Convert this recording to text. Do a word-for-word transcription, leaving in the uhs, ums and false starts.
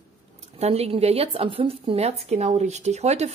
Dann liegen wir jetzt am fünften März genau richtig. Heute